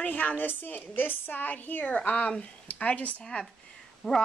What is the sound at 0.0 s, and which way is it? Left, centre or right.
A woman's voice, left.